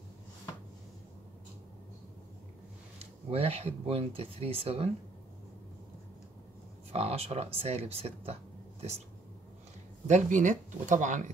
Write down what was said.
1.37 في 10 سالب 6 تسلا. ده ال B net. وطبعا.